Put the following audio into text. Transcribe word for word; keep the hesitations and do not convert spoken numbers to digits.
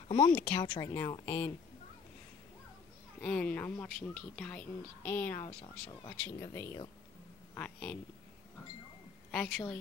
I'm on the couch right now, and and I'm watching Teen Titans, and I was also watching a video. I, and actually.